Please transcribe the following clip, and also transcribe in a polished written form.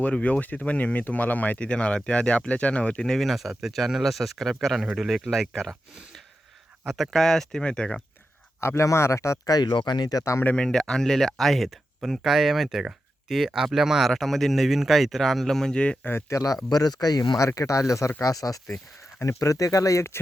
वर व्यवस्थितपणे मी तुम्हाला माहिती देणार आहे. त्याआधी आपल्या चॅनलवरती नवीन असाल तर चॅनलला सबस्क्राईब करा आणि व्हिडिओला एक लाईक करा. आता काय असते माहिती आहे का, आपल्या महाराष्ट्रात काही लोकांनी त्या तांबड्या मेंढ्या आणलेल्या आहेत, पण काय आहे माहिती आहे का, ते आपल्या महाराष्ट्रामध्ये नवीन काहीतरी आणलं म्हणजे त्याला बरंच काही मार्केट आल्यासारखं असं असते आणि प्रत्येकाला एक.